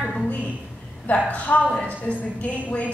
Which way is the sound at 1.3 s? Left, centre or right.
Left.